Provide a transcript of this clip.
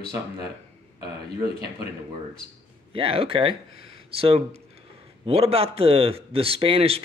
Was something that you really can't put into words. Yeah, okay. So what about the Spanish